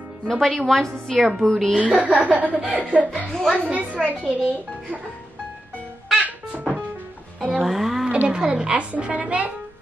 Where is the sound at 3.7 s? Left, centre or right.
Right.